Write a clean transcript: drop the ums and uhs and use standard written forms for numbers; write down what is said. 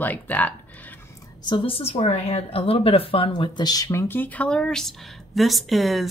Like that. So this is where I had a little bit of fun with the Schminke colors. This is